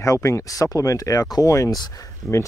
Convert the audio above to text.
Helping supplement our coins.